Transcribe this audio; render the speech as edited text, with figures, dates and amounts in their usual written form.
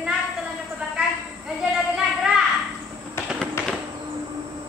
Genap, kita langkah ke belakang. Ganjil dan genap, gerak.